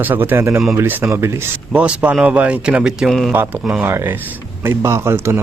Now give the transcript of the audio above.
Sasagutin natin na mabilis na mabilis. Boss, paano ba kinabit yung patok ng RS? May bakal to na.